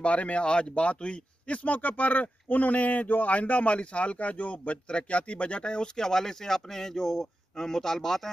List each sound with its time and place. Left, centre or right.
0.0 s speech: left
5.9 s speech: centre